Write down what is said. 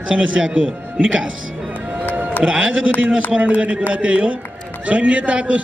समस्याको निकास। र आजको दिनमा स्मरण गर्ने कुरा त्यही हो, संहिताको।